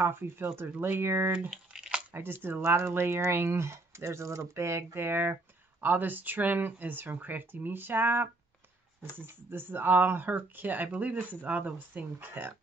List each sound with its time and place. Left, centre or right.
0.0 s speech: right
1.7 s a sound: centre
2.1 s speech: right
5.0 s speech: right